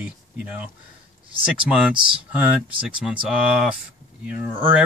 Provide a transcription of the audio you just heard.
You know, 6 months hunt, 6 months off, you know, or